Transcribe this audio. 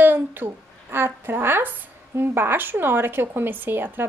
Tanto atrás, embaixo, na hora que eu comecei a